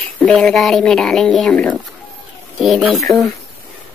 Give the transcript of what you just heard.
बैलगाड़ी में डालेंगे हम लोग। ये देखो।